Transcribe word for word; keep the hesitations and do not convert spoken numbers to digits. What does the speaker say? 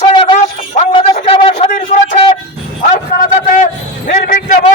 August বাংলাদেশকে আবার স্বাধীন করেছে। আপনারা যাতে নির্বিঘ্নে।